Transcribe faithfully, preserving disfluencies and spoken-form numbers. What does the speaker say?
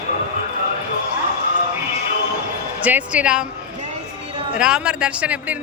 Jai Sriram. Ramar Darshan எப்படி?